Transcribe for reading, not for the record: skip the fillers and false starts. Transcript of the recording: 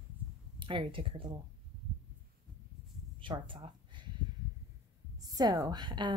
I already took her little shorts off. So,